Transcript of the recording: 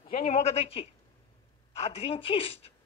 Я не мог дойти. Адвентист.